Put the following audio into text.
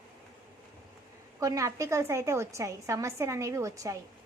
కొన్ని ఆప్టికల్స్ అయితే వచ్చాయి, సమస్యలు అనేవి వచ్చాయి.